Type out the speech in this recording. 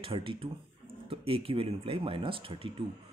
32, तो ए की वैल्यू निकलाई -32।